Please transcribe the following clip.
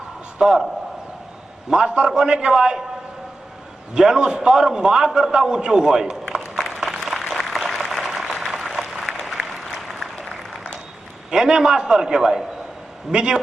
સ્તર. માસ્તર કોને કહેવાય? જેનું સ્તર માં કરતા ઊંચું હોય એને માસ્તર કહેવાય. બીજી.